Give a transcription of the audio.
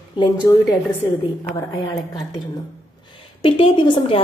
ലെഞ്ചോയുടെ address എഴുതി അവർ അയാളെ കാത്തിരുന്നു. പിറ്റേ ദിവസം.